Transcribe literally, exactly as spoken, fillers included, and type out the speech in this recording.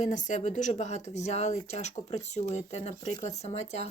Ви на себе дуже багато взяли, тяжко працюєте, наприклад, сама тягнете.